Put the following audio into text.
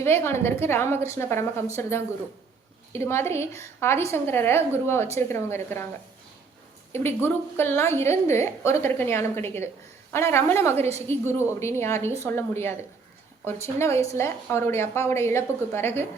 விவேகானந்தருக்கு ராமகிருஷ்ண பரமஹம்சர் தான் குரு. இது மாதிரி ஆதிசங்கரரை குருவாக வச்சிருக்கிறவங்க இருக்கிறாங்க. இப்படி குருக்கள்லாம் இருந்து ஒருத்தருக்கு ஞானம் கிடைக்குது. ஆனால் ரமண மகரிஷிக்கு குரு அப்படின்னு யாரையும் சொல்ல முடியாது. ஒரு சின்ன வயசில் அவருடைய அப்பாவோட இழப்புக்கு பிறகு.